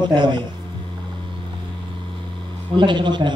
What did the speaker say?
Goteba iga. Ondagete goteba.